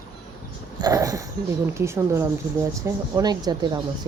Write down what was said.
দেখুন কি সুন্দর আম ঝুলে আছে, অনেক জাতের আম আছে।